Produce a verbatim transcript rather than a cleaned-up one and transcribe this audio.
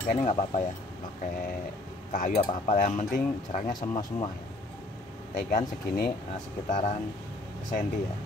Ini nggak apa-apa ya, pakai kayu apa-apa, yang penting jaraknya semua semua ya. Tekan segini sekitaran senti ya.